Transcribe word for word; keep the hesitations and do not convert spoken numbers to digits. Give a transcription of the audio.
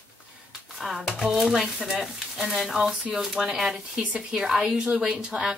Uh, the whole length of it, and then also you'll want to add adhesive here. I usually wait until after.